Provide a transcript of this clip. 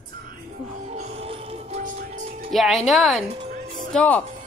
يا عنان stop.